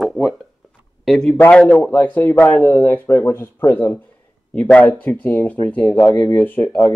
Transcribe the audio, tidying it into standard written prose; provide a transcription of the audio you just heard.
What if you buy into, like, say you buy into the next break, which is Prizm, you buy 2 teams, 3 teams. I'll give you